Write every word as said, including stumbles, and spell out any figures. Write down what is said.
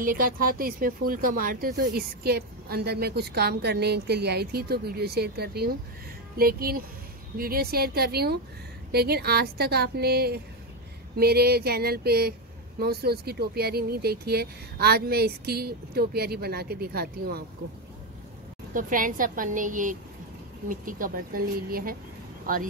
का था तो इसमें फूल कम आ रहे थे, तो इसके अंदर मैं कुछ काम करने के लिए आई थी, तो वीडियो शेयर कर रही हूँ। लेकिन वीडियो शेयर कर रही हूँ लेकिन आज तक आपने मेरे चैनल पे मॉस रोज़ की टोपियारी नहीं देखी है। आज मैं इसकी टोपियारी बना के दिखाती हूँ आपको। तो फ्रेंड्स, अपन ने ये मिट्टी का बर्तन ले लिया है और।